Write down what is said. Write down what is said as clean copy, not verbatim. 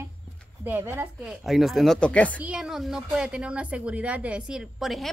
De veras que Ahí no toques. Aquí ya no puede tener una seguridad de decir, por ejemplo.